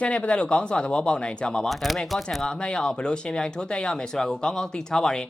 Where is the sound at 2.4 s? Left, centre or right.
Centre.